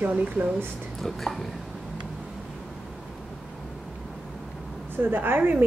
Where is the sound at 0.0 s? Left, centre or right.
Right.